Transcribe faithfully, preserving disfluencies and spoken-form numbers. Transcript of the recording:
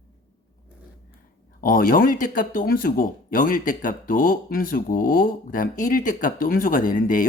어, 영일 때 값도 음수고 영일 때 값도 음수고 그 다음 일일 때 값도 음수가 되는데.